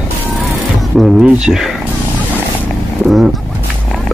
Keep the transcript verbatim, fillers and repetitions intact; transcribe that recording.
Вон, видите?